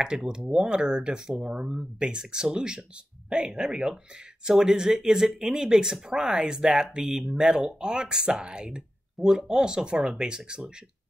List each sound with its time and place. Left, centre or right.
0.0 s speech: centre